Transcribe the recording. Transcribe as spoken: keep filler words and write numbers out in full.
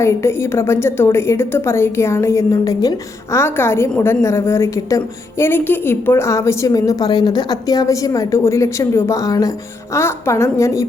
ആയിട്ട് ഈ പ്രപഞ്ചത്തോട് എടുത്തു പറയുകയാണ് എന്നുണ്ടെങ്കിൽ ആ കാര്യം ഉടൻ നിറവേറി കിട്ടും. എനിക്ക് ഇപ്പോൾ ആവശ്യമെന്ന് പറയുന്നത് അത്യാവശ്യമായിട്ട് ഒരു ലക്ഷം രൂപ ആണ്. ആ പണം ഞാൻ.